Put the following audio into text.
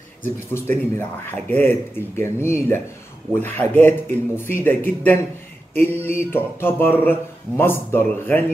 زبدة الفول السوداني من الحاجات الجميلة والحاجات المفيدة جدا اللي تعتبر مصدر غني.